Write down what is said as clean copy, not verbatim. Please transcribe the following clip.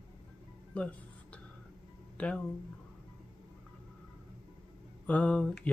Left, down. Yeah.